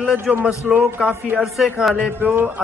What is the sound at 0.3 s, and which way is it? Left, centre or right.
Speech, centre.